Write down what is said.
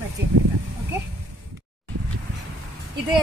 പരിചയപ്പെടുത്താം. ഓക്കെ, ഇത്.